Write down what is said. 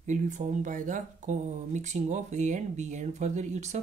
will be formed by the mixing of A and B, and further its a